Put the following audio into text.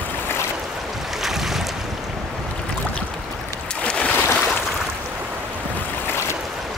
(no speech)